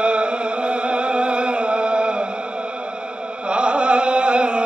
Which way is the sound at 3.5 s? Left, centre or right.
Right.